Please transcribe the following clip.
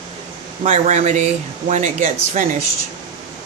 my remedy when it gets finished.